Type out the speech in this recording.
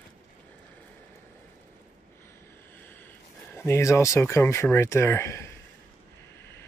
These also come from right there.